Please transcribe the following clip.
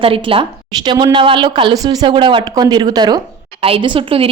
ఇట్లా ఇష్టమున్న వాళ్ళు కళ్ళు సూస కూడా పట్టుకొని తిరుగుతారు. 5 సుట్లు.